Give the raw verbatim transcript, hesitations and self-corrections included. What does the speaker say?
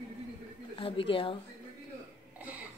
Abigail.